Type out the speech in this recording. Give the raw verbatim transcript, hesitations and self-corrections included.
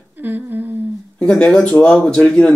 음, 음. 그러니까 내가 좋아하고 즐기는